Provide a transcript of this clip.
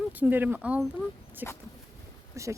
Kinderimi aldım, çıktım. Bu şekilde.